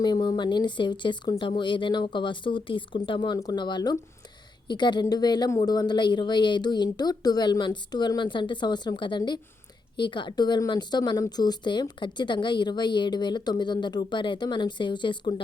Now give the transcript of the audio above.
మేము మనీని సేవ్ చేసుకుంటాము, ఏదైనా ఒక వస్తువు తీసుకుంటాము అనుకున్న వాళ్ళు ఇక 2325 into 12 months, 12 months అంటే సంవత్సరం కదండి. ఇక 12 మంత్స్తో మనం చూస్తే ఖచ్చితంగా 27,900 రూపాయలు అయితే మనం సేవ్ చేసుకుంటాం.